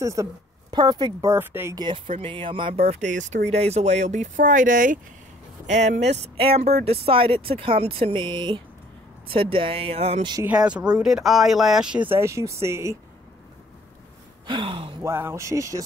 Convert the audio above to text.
This is the perfect birthday gift for me. My birthday is 3 days away. It'll be Friday. And Miss Amber decided to come to me today. She has rooted eyelashes, as you see. Oh, wow, she's just